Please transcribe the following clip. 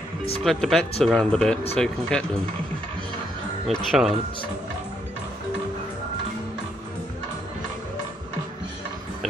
Spread the bets around a bit so you can get them. A chance.